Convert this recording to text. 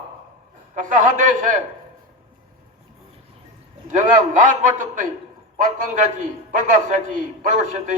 कसा हा देश आहे ज्यांना लाज वाटत नाही परतंत्राची, परदासाची, परवशाची.